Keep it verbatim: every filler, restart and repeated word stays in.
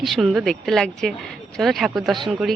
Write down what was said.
কি সুন্দর দেখতে লাগছে। চলো ঠাকুর দর্শন করি।